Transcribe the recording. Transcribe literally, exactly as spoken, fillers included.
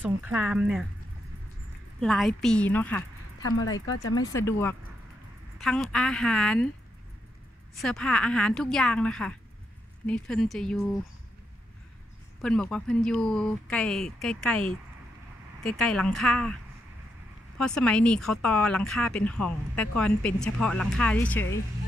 สงครามเนี่ย หลายปีเนาะค่ะทำอะไรก็จะไม่สะดวก ทั้งอาหาร เสื้อผ้าอาหารทุกอย่างนะคะ นี่เพิ่นจะอยู่ เพิ่นบอกว่าเพิ่นอยู่ใกล้ใกล้ใกล้ ใกล้ใกล้หลังคา เพราะสมัยนี้เขาต่อหลังคาเป็นห้อง แต่ก่อนเป็นเฉพาะหลังคาเฉยๆ